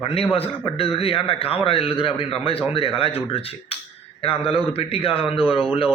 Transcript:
வன்னியர் பாசத்தில் பட்டு இருக்கு, ஏன்டா காமராஜர் இருக்கிற அப்படின்ற மாதிரி சௌந்தர்யா கலாய்ச்சி விட்டுருச்சு. ஏன்னா அந்த அளவுக்கு பெட்டிக்காக வந்து ஒரு உள்ள.